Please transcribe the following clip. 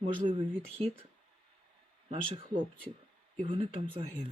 Можливий відхід наших хлопців, і вони там загинуть.